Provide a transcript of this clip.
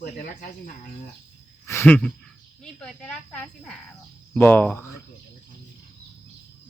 เปิดแต่หลัก 35 นั่นแหละ มีเปิดแต่หลัก 35 บ่? บ่ บ่ได้เปิดแต่หลัก 35